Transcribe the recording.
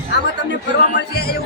આમાં તમને ફરવા મળશે. એ.